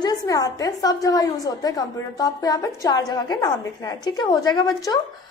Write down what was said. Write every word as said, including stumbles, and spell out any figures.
में आते हैं, सब जगह यूज होते हैं कंप्यूटर। तो आपको यहाँ पे चार जगह के नाम लिखना है, ठीक है, हो जाएगा बच्चों।